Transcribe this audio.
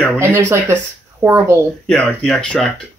And there's like this horrible... Yeah, like the extract.